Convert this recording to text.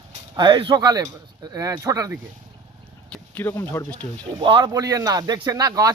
এই সকালে 6টার দিকে। কীরকম ঝড় বৃষ্টি হয়েছে? আর বলিয়েন না, দেখছেন না গাছ।